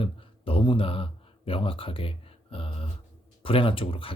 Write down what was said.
너무나 명확하게 불행한 쪽으로 가게.